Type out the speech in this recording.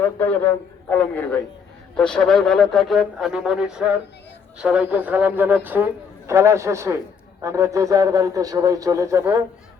হক ভাই এবং আলমগীর ভাই। তো সবাই ভালো থাকেন। আমি মনির স্যার সবাইকে সালাম জানাচ্ছি। খেলা শেষে আমরা যে যার বাড়িতে সবাই চলে যাব।